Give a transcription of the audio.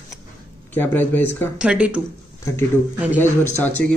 क्या प्राइस भाई इसका? 32। 32। गाइस वर्साचे की।